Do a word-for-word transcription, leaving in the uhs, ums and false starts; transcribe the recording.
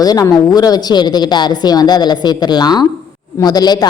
நம்ம ஊற வச்சு எடுத்துக்கிட்ட அரிசியை வந்து அதில் சேர்த்துடலாம். முதல்ல.